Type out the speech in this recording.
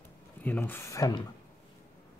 Genom 5.